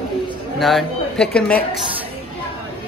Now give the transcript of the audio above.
No. Pick and mix.